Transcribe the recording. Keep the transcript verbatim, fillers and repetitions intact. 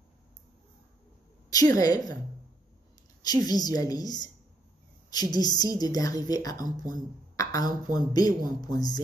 Tu rêves, tu visualises, tu décides d'arriver à un point, à un point B ou un point Z.